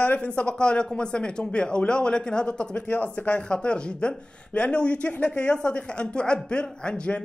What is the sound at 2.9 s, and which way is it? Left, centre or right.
Speech, left.